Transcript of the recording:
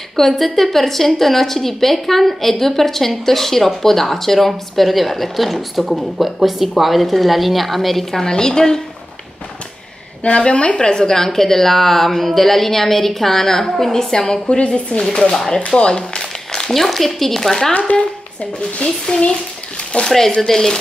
Con 7% noci di pecan e 2% sciroppo d'acero. Spero di aver letto giusto. Comunque, questi qua, vedete, della linea americana Lidl. Non abbiamo mai preso granché della linea americana, quindi siamo curiosissimi di provare. Poi, gnocchetti di patate, semplicissimi. Ho preso delle